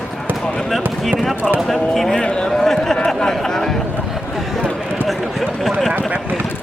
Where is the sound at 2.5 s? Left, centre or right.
Centre.